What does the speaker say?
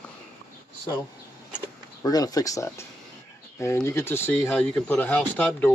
So we're going to fix that. And you get to see how you can put a house type door.